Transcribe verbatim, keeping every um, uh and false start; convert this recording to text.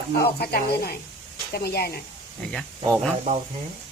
เอาออกเขาจับมือหน่อยจับมือยายหน่อย ไหนจ๊ะออกนะ เบาแท้